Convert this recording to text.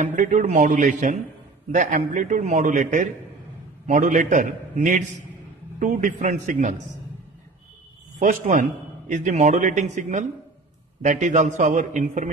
Amplitude modulation, the amplitude modulator needs two different signals. First one is the modulating signal, that is also our information.